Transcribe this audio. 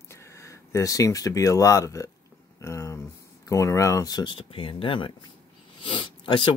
There seems to be a lot of it going around since the pandemic. I said,